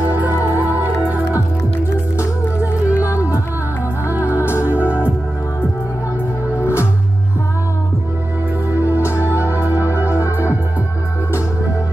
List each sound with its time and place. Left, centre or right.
0.6 s music: right
2.6 s music: right
4.4 s music: left
4.8 s music: right
6.6 s music: left
9.0 s music: left